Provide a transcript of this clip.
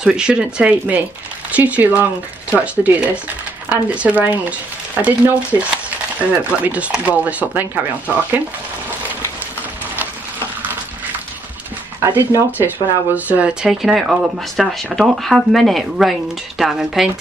So it shouldn't take me too long to actually do this. And it's around, I did notice, let me just roll this up then carry on talking. I did notice when I was taking out all of my stash, I don't have many round diamond paintings.